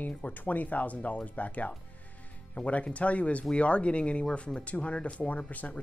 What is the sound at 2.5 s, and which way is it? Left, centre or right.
Speech, left.